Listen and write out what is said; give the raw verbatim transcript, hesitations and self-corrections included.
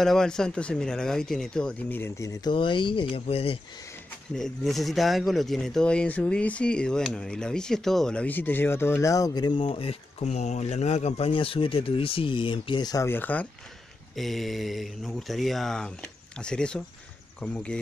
La balsa, entonces mira, la Gaby tiene todo, y miren, tiene todo ahí, ella puede, necesita algo, lo tiene todo ahí en su bici, y bueno, y la bici es todo, la bici te lleva a todos lados. Queremos, es como la nueva campaña, súbete a tu bici y empieza a viajar. Eh, nos gustaría hacer eso, como que.